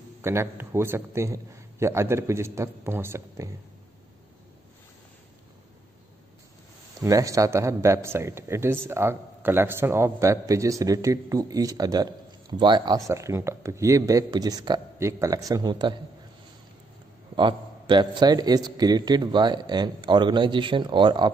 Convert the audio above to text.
Connect हो सकते हैं या अदर पेजेस तक पहुंच सकते हैं। नेक्स्ट आता है website. It is a collection of web pages related to each other by a certain topic. ये वेब पेजेस का एक कलेक्शन होता है। A website is created by an organization or a